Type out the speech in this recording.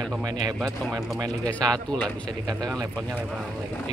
Pemainnya hebat, pemain-pemain Liga 1 lah bisa dikatakan levelnya level.